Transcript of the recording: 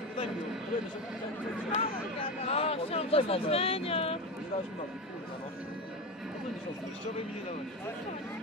O, chciałam do. Teściowej mi nie dałeś.